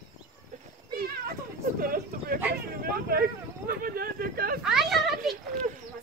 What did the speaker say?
Attends, laisse tomber.